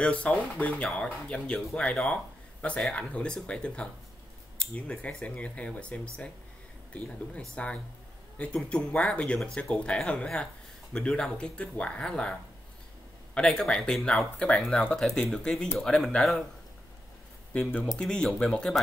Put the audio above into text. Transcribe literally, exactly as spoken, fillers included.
Bêu xấu, bêu nhọ danh dự của ai đó, nó sẽ ảnh hưởng đến sức khỏe tinh thần. Những người khác sẽ nghe theo và xem xét kỹ là đúng hay sai. Nói chung chung quá, bây giờ mình sẽ cụ thể hơn nữa ha. Mình đưa ra một cái kết quả là ở đây các bạn tìm nào, các bạn nào có thể tìm được cái ví dụ ở đây mình đã tìm được một cái ví dụ về một cái bài.